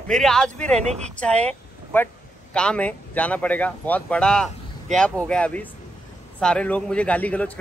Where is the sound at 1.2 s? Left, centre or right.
Centre.